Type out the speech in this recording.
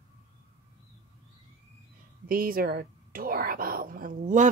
These are adorable. I love